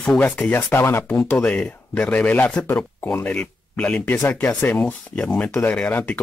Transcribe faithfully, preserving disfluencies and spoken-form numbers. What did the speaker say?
Fugas que ya estaban a punto de, de revelarse, pero con el, la limpieza que hacemos y al momento de agregar anticorrosivo.